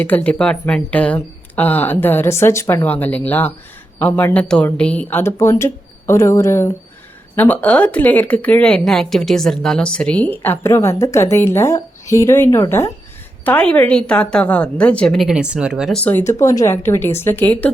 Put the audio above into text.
Department அந்த research பண்ணுவாங்க இல்லைங்களா, மண்ணை தோண்டி அது போன்று ஒரு ஒரு நம்ம ஏர்த் லேயருக்கு கீழே என்ன ஆக்டிவிட்டீஸ் இருந்தாலும் சரி. அப்புறம் வந்து கதையில் ஹீரோயினோட தாய் வழி தாத்தாவாக வந்து ஜெமினி கணேசன் வருவார். ஸோ இது போன்ற ஆக்டிவிட்டீஸில் கேது.